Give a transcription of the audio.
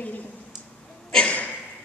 Reading.